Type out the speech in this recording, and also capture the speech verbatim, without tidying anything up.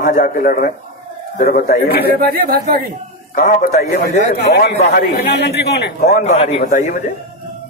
जाके लड़ रहे हैं, जरा बताइए मुझे। भाजपा की कहाँ बताइए मुझे, कौन बाहरी? प्रधानमंत्री कौन है? कौन बाहरी बताइए मुझे।